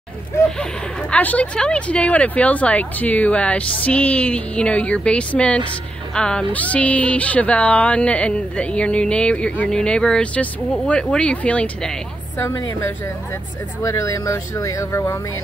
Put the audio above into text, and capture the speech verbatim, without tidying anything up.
Ashley, tell me today what it feels like to uh, see, you know, your basement, um, see Siobhan and the, your new neighbor, your, your new neighbors. Just what, what are you feeling today? So many emotions. It's, it's literally emotionally overwhelming.